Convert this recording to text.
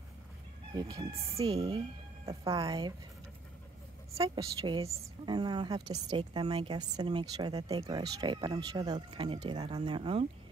You can see the 5 cypress trees, and I'll have to stake them, I guess, to make sure that they grow straight, but I'm sure they'll kind of do that on their own.